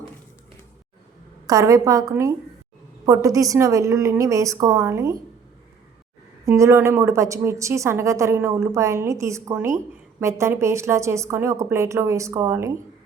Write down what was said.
కరివేపాకుని, పొట్టు తీసిన వెల్లుల్లిని వేసుకోవాలి. ఇందులోనే 3 పచ్చిమిర్చి, సన్నగా తరిగిన ఉల్లిపాయల్ని తీసుకొని మెత్తని పేస్ట్లా చేసుకొని ఒక ప్లేట్లో వేసుకోవాలి.